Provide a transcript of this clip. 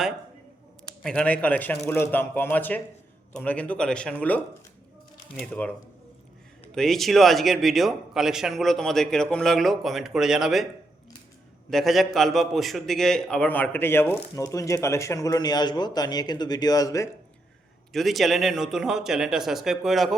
এখানে কালেকশানগুলোর দাম কম আছে, তোমরা কিন্তু কালেকশানগুলো নিতে পারো। তো এই ছিল আজকের ভিডিও। কালেকশানগুলো তোমাদের কীরকম লাগলো কমেন্ট করে জানাবে। দেখা যাক, কাল বা পরশুর দিকে আবার মার্কেটে যাব, নতুন যে কালেকশানগুলো নিয়ে আসবো তা নিয়ে কিন্তু ভিডিও আসবে। যদি চ্যানেলে নতুন হও, চ্যানেলটা সাবস্ক্রাইব করে রাখো।